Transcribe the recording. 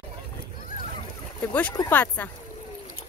Ты будешь купаться?